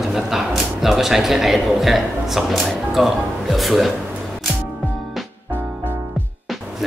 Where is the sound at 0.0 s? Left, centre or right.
Centre.